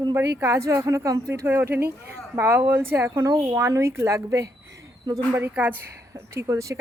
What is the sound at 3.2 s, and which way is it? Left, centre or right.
Speech, right.